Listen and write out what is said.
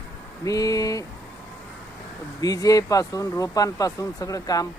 मी बीजेपासून रोपांपासून सगळं काम.